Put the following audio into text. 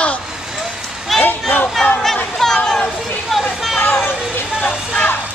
Ain't no power like the power of the people's power, the people stop.